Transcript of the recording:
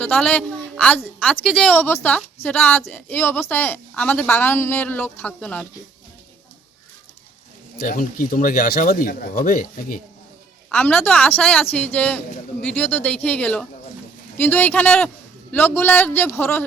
তাহলে আজকে যে অবস্থা, সেটা আজ এই অবস্থায় আমাদের বাগানের লোক থাকতো না আর কি। তো এখন কি তোমরা কি আশাবাদী হবে নাকি? আমরা তো আশায় আছি যে ভিডিও তো দেখেই গেল, কিন্তু এখানের লোকগুলার যে।